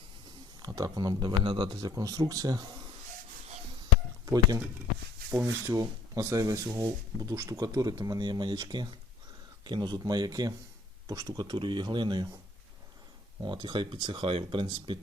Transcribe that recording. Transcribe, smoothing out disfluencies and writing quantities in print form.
Отак вона буде виглядати, ця конструкція. Потім повністю оцей весь угол буду штукатурити, у мене є маячки. Кину тут маяки, поштукатурю їх глиною. От, і хай підсихає. В принципі,